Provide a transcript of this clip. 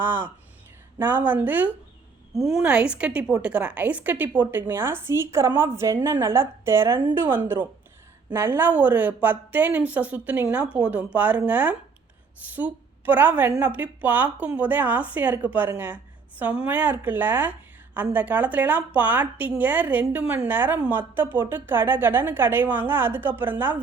நான் வந்து 3 ஐஸ் கட்டி போட்டுக்கிறேன். ஐஸ் கட்டி போட்டுக்கினா சீக்கிரமாக வெண்ணெய் நல்லா திரண்டு வந்துடும். நல்லா ஒரு 10 நிமிஷம் சுற்றுனிங்கன்னா போதும். பாருங்கள், சூப்பராக வெண்ணெய் அப்படி பார்க்கும்போதே ஆசையாக இருக்குது பாருங்கள். செம்மையாக இருக்குல்ல. அந்த காலத்துலலாம் பாட்டிங்க 2 மணி நேரம் மத்த போட்டு கடை கடன்னு கடைவாங்க. அதுக்கப்புறம் தான்.